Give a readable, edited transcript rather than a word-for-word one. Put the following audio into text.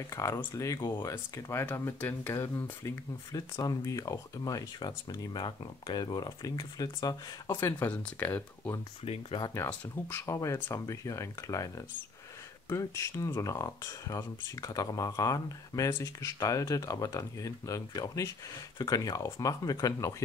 Carlos Lego. Es geht weiter mit den gelben flinken Flitzern, wie auch immer. Ich werde es mir nie merken, ob gelbe oder flinke Flitzer. Auf jeden Fall sind sie gelb und flink. Wir hatten ja erst den Hubschrauber, jetzt haben wir hier ein kleines Bötchen, so eine Art, ja, so ein bisschen Katamaran-mäßig gestaltet, aber dann hier hinten irgendwie auch nicht. Wir können hier aufmachen, wir könnten auch hier